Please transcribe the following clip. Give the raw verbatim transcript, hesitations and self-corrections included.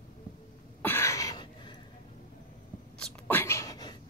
Twenty.